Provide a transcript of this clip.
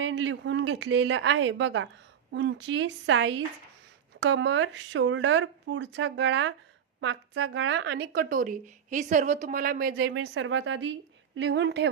लिहून घेतलेलं आहे. बघा, उंची, साईज, कमर, शोल्डर, पुढचा गळा, मागचा गळा आणि कटोरी, हे सर्व तुम्हाला मेजरमेंट सर्वात आधी लिहून ठेवा.